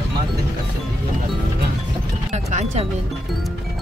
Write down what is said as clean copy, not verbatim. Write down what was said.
Mate, cacería, la cancha, miren.